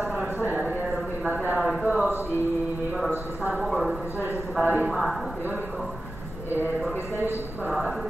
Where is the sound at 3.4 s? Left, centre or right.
Right.